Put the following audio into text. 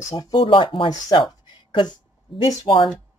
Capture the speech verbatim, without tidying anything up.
I feel like myself, 'cause this one,